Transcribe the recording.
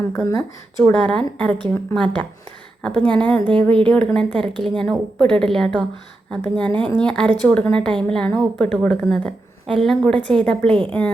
നമുക്കൊന്ന് ചൂടാറാൻ ഇറക്കി മാറ്റാം. അപ്പം ഞാൻ ഇതേ വീഡിയോ എടുക്കണ തിരക്കിൽ ഞാൻ ഉപ്പിട്ടിട്ടില്ല കേട്ടോ. അപ്പം ഞാൻ ഇനി അരച്ചു കൊടുക്കുന്ന ടൈമിലാണ് ഉപ്പിട്ട് കൊടുക്കുന്നത്. എല്ലാം കൂടെ ചെയ്തപ്പോഴേ.